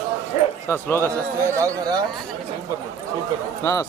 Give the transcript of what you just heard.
Sir స్లోగా sir. బాగున్నారా?